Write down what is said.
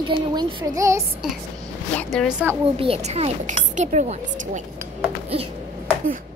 Gonna win for this. Yeah, the result will be a tie because Skipper wants to win.